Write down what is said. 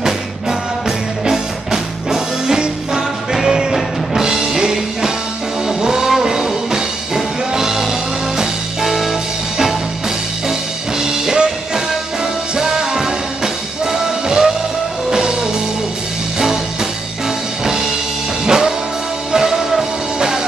Underneath my bed, underneath my bed, ain't got no hole for gun. Ain't got no time for no. No one knows that.